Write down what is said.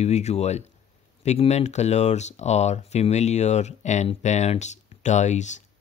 Visual. Pigment colors are familiar and paints, dyes.